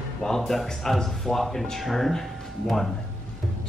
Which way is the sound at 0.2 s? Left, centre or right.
Centre.